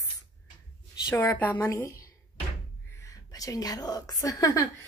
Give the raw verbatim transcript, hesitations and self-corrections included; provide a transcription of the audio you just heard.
Shore up our money by doing catalogs.